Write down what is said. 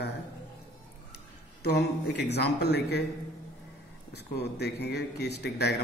है। तो हम एक एग्जांपल लेके इसको देखेंगे कि स्टिक डायग्राम।